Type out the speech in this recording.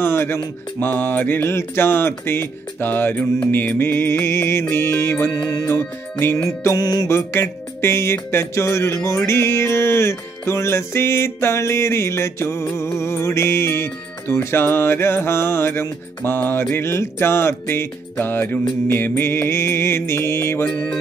മാറിൽ ചാർത്തി താരുണ്യമേ നീ വന്നു. നിൻ തുമ്പ് കെട്ടിയിട്ട ചുരുൾമുടിയിൽ തുളസി തളിരില ചൂടി തുഷാരഹാരം മാറിൽ ചാർത്തി താരുണ്യമേ നീ വന്നു.